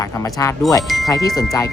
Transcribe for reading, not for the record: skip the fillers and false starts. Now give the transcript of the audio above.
จากธรรมชาติด้วย ใครที่สนใจ